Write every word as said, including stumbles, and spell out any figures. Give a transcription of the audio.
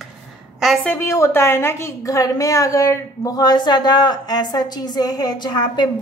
ऐसे भी होता है ना कि घर में अगर बहुत ज़्यादा ऐसा चीज़ें हैं जहाँ पे।